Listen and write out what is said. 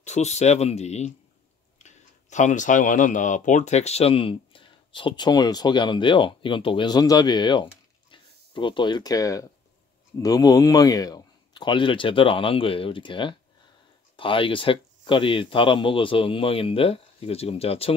270 탄을 사용하는 볼트 액션 소총을 소개하는데요. 이건 또 왼손잡이에요. 그리고 또 이렇게 너무 엉망이에요. 관리를 제대로 안 한 거예요. 이렇게 다 이게 색깔이 달아 먹어서 엉망인데, 이거 지금 제가